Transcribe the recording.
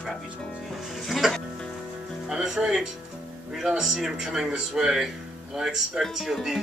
Crappy tools here. I'm afraid we last seen him coming this way, and I expect he'll be